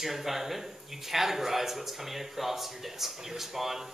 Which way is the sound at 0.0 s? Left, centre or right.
Centre.